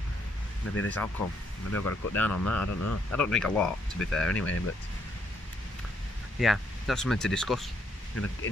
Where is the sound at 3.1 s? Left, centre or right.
Centre.